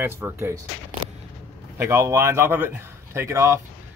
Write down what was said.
Transfer case. Take all the lines off of it, take it off.